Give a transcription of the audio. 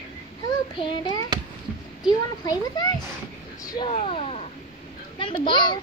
Hello, Panda. Do you want to play with us? Sure. Number ball.